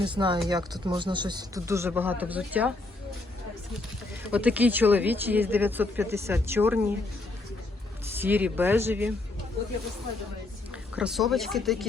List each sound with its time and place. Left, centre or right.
0.0 s speech: centre
4.3 s speech: centre
8.1 s speech: centre
10.7 s speech: centre